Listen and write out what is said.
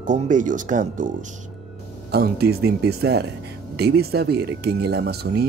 con bellos cantos. Antes de empezar, debes saber que en el Amazonía